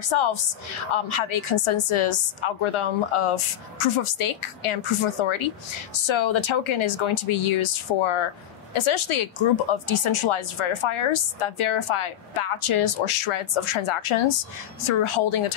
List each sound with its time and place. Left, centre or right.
0.0 s speech: left